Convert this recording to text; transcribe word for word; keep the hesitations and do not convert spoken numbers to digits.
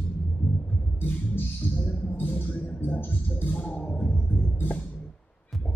Strutting my poetry and I just.